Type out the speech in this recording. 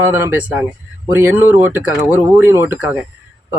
சமாதானம் பேசுகிறாங்க. ஒரு 800 ஓட்டுக்காக, ஒரு ஊரின் ஓட்டுக்காக.